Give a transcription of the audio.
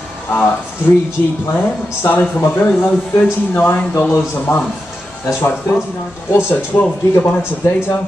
3G plan, starting from a very low $39 a month. That's right, 39. Also 12 gigabytes of data.